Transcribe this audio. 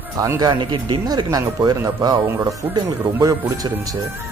அங்கே அன்றைக்கி டின்னருக்கு நாங்கள் போயிருந்தப்ப அவங்களோட ஃபுட் எங்களுக்கு ரொம்பவே பிடிச்சிருந்துச்சு.